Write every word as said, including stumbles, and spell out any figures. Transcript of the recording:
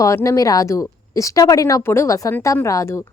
పౌర్ణమి రాదు. ఇష్టపడినప్పుడు వసంతం రాదు.